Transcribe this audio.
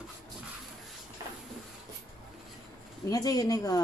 你看这个那个。